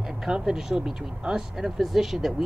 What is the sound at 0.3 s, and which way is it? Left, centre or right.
Speech, centre.